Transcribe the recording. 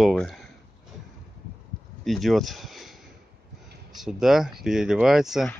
Идет сюда, переливается.